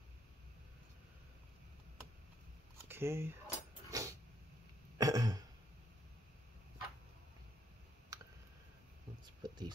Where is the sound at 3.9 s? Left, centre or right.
Centre.